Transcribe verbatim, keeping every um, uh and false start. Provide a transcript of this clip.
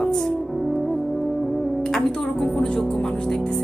আছে। আমি তো ওরকম কোনো যোগ্য মানুষ দেখতেছি।